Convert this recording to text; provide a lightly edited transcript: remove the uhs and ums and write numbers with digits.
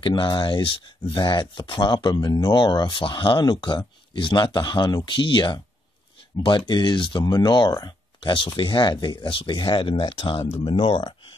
Recognize that the proper menorah for Hanukkah is not the Hanukiah, but it is the menorah. That's what they had. That's what they had in that time, the menorah.